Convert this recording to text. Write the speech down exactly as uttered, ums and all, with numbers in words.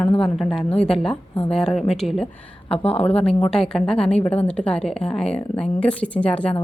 ആണെന്ന് പറഞ്ഞിട്ടുണ്ടായിരുന്നു. ഇതല്ല, വേറെ മെറ്റീരിയൽ. അപ്പോൾ അവൾ പറഞ്ഞു ഇങ്ങോട്ട് അയക്കണ്ട, കാരണം ഇവിടെ വന്നിട്ട് കാര്യം ഭയങ്കര സ്റ്റിച്ചിങ് ചാർജാണെന്ന്.